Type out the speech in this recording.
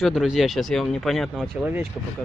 Что, друзья, сейчас я вам непонятного человечка покажу.